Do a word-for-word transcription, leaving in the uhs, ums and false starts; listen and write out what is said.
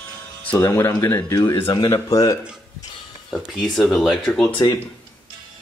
So then what I'm gonna do is I'm gonna put a piece of electrical tape.